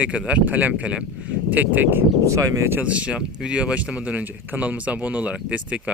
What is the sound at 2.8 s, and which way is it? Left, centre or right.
Speech, centre.